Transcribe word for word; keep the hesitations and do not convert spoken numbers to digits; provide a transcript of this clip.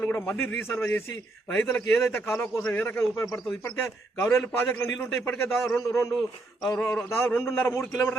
కూడా మళ్ళీ రీసర్వే చేసి రైతులకు ఏదైతే కాలువ కోసం ఏ రకంగా ఉపయోగపడుతుంది. ఇప్పటికే గౌరెల్లి ప్రాజెక్టులో నీళ్లు ఉంటే ఇప్పటికే దాదాపు రెండు రెండు దాదాపు రెండున్నర మూడు కిలోమీటర్ల.